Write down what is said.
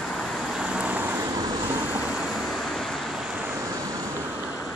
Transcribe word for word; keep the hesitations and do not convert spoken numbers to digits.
(no speech)